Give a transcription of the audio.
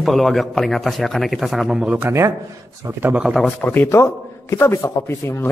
Perlu agak paling atas ya, karena kita sangat memerlukannya. So kita bakal taruh seperti itu. Kita bisa copy.